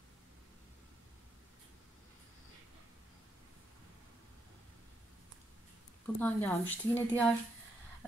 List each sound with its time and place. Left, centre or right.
6.1 s speech: centre